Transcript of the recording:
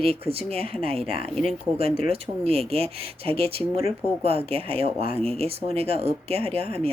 그 중에 하나이라. 이는 고관들로 총리에게 자기의 직무를 보고하게 하여 왕에게 손해가 없게 하려.